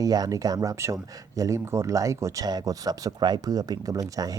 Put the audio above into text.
ญาณในการรับชม อย่าลืมกดไลค์ กดแชร์ กด Subscribe เพื่อเป็นกำลังใจให้